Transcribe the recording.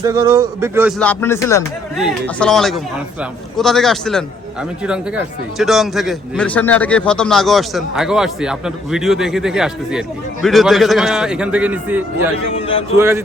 গরু বিক্রি হয়েছিল, আপনি নিয়েছিলেন? জি। আসসালামু আলাইকুম। আসসালাম। কোথা থেকে আসছিলেন? আমি চিটাগং থেকে আসছি। চিটাগং থেকে। মিরসানি হাটে কি প্রথম না আগেও আসছেন? আগেও আসছি, আপনার ভিডিও দেখে দেখে আসতেছি আর কি। ভিডিও দেখে দেখে আসছেন। এখান থেকে নিছি, সুয়াগাজী।